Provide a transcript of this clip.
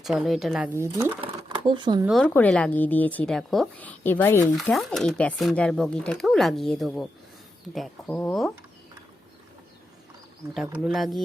চলো এটা লাগিয়ে দিই। খুব সুন্দর করে লাগিয়ে দিয়েছি দেখো। এবার এই প্যাসেঞ্জার বগিটাকেও লাগিয়ে দেবো। দেখো ওটাগুলো লাগিয়ে।